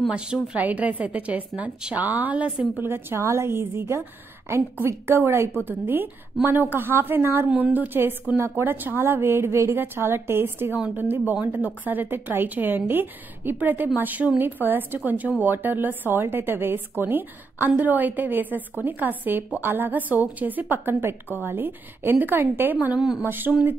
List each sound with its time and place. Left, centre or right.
0.1 s a woman's voice: centre
2.8 s a woman's voice: right
22.9 s a woman's voice: centre
23.2 s a woman's voice: right